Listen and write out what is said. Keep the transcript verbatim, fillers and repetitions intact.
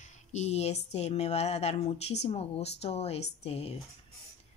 Y este me va a dar muchísimo gusto este.